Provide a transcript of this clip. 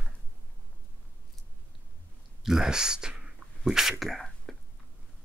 Lest we forget.